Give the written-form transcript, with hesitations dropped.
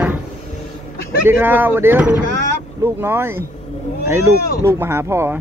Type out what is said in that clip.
สวัสดีครับสวัสดีครับ ลูกน้อย ไอ้ลูกมาหาพ่อ